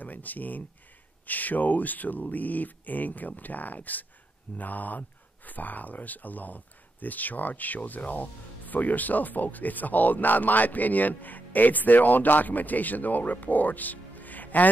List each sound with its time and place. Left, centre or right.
0.0 s speech: left